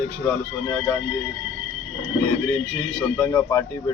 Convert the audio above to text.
అధ్యక్షురాలు సోనియా గాంధీని ఎదిరించి సొంతంగా పార్టీ.